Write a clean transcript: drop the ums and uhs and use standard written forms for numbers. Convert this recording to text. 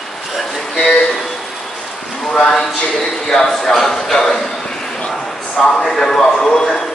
जिनके नूरानी चेहरे की आप ज़ियारत कर रहे हैं, सामने जलवा अफरोज़ हैं।